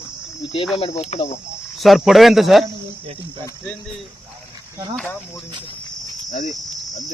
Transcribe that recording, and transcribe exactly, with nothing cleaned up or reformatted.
ఈ టేప్ ఏమంటే పోసుకుంటావు. సార్, పొడవు ఎంత సార్? అది.